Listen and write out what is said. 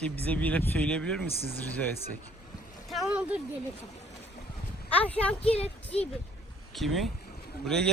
Bize bir rap söyleyebilir misiniz rica etsek? Tamam, dur geleceğim. Akşamki rapçi gibi. Kimi? Buraya gel.